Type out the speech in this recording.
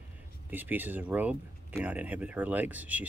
These pieces of robe do not inhibit her legs. She